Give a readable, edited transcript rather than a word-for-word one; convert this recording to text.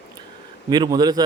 మీరు మొదటిసారి.